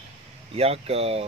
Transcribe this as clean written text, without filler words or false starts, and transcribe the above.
Yak.